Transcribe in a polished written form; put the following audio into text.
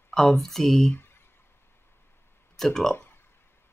of the glow.